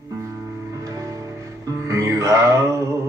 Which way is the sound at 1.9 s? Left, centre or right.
Right.